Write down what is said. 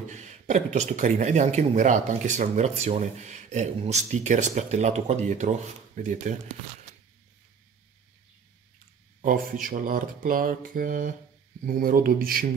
Però è piuttosto carina ed è anche numerata, anche se la numerazione è uno sticker spiattellato qua dietro, vedete? Official Art Plaque numero 12.